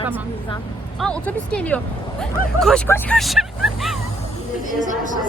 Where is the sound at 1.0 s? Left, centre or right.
Centre.